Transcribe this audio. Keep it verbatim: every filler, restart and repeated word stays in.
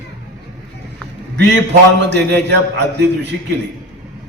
बी form देण्याच्या आदल्या दिवशी केली.